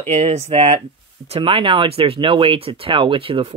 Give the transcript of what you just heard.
Is that, to my knowledge, there's no way to tell which of the